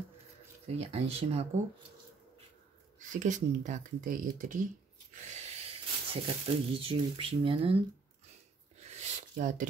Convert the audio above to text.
그래서 안심하고 쓰겠습니다. 근데 얘들이 제가 또 2주일 비면은 이 아들이.